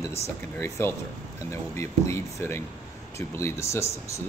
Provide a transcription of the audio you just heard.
the secondary filter, and there will be a bleed fitting to bleed the system. So